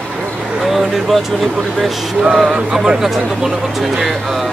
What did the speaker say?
নির্বাচনী পরিবেশ আমার কাছে তো মনে হচ্ছে যে